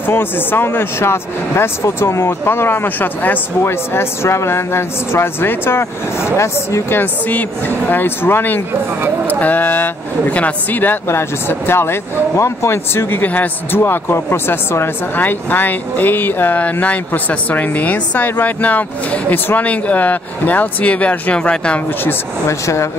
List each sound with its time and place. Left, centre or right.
0.0 s speech: left
3.6 s speech: left; by 21.8 s centre
22.5 s speech: left